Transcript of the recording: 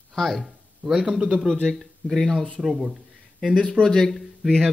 Hi, welcome to the project Greenhouse Robot. In this project, we have